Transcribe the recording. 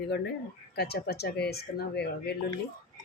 ఇదిగోండి కచ్చపచ్చగా వేసుకున్న వెల్లుల్లి.